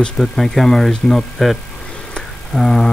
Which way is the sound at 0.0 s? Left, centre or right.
Centre.